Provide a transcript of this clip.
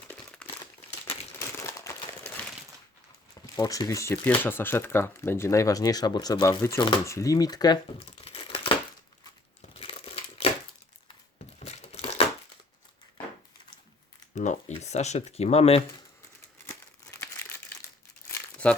Oczywiście pierwsza saszetka będzie najważniejsza, bo trzeba wyciągnąć limitkę. No i saszetki mamy.